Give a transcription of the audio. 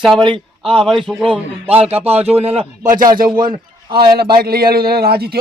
વળી આ વળી છોકરો બાલ કપાવા જવું ને એને બજાર જવું હોય ને આ એને બાઇક લઈ આવ્યું, એને રાજી થયો.